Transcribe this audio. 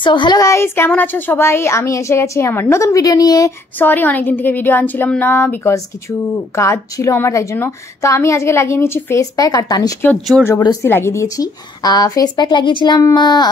So hello guys, কেমন আছো সবাই? আমি এসে গেছি আমার নতুন ভিডিও নিয়ে। সরি, অনেকদিন থেকে ভিডিও আনছিলাম না, because কিছু কাজ ছিল আমার, তাই জন্য। তো আমি আজকে লাগিয়ে নিয়েছি ফেস প্যাক, আর তানিশকেও জোর জবরদস্তি লাগিয়ে দিয়েছি। ফেস প্যাক লাগিয়েছিলাম।